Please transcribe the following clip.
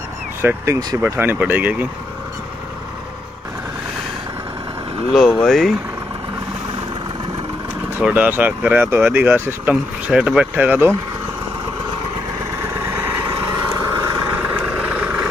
Setting सी बैठानी पड़ेगी कि। लो भाई थोड़ा सा करया तो है दिखा सिस्टम सेट बैठेगा तो।